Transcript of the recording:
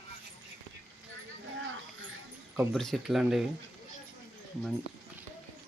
కొబ్బరి చెట్లు అండి ఇవి.